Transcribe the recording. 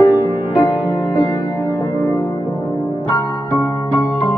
(no speech)